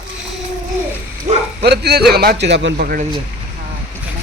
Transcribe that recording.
परत तिथेच आहे का मागच्या आपण पकडलं तिथं?